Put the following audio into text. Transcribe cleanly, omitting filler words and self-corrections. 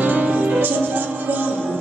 Chân ta qua.